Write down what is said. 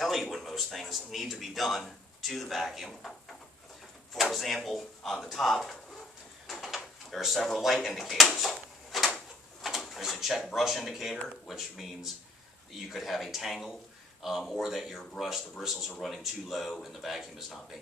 Tell you when most things need to be done to the vacuum. For example, on the top, there are several light indicators. There's a check brush indicator, which means you could have a tangle, or that your brush, the bristles are running too low and the vacuum is not being